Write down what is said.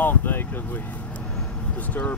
Today because we disturbed.